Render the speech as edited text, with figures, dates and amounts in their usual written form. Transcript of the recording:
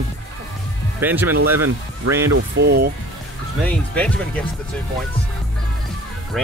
Benjamin 11, Randall 4, which means Benjamin gets the 2 points.